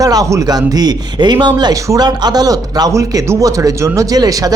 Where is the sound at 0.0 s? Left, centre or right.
Right.